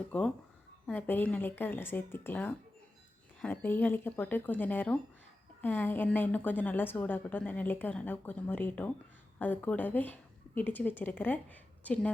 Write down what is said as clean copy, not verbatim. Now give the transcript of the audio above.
இருக்கும். அந்த பெரிய நெல்லிக்காய் அதில் சேர்த்திக்கலாம். அந்த பெரிய நெல்லிக்காய் போட்டு கொஞ்சம் நேரம் எண்ணெய் இன்னும் கொஞ்சம் நல்லா சூடாகட்டும். அந்த நெல்லிக்காய் நல்லா கொஞ்சம் முறியட்டும். அது கூடவே இடித்து வச்சுருக்கிற சின்ன.